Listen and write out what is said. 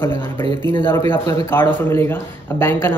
लगाना पड़ेगा। 3000 रुपये का आपको यहाँ पे कार्ड ऑफर मिलेगा। अब बैंक का नाम।